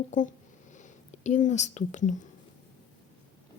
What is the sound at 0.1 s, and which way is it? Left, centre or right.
Speech, left.